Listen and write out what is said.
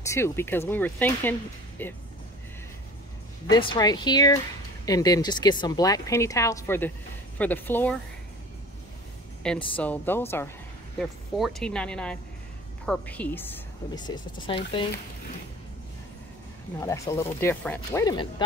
Two, because we were thinking if this right here, and then just get some black penny towels for the floor. And so those are, they're $14.99 per piece. Let me see, is this the same thing? No, that's a little different. Wait a minute.